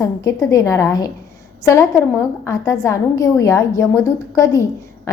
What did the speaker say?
संकेत देणारा आहे. चला तर मग आता जाणून घेऊया यमदूत कधी.